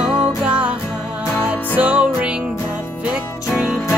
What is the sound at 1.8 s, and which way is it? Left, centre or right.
Music, centre.